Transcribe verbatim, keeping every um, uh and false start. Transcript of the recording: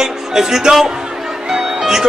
If you don't, you can.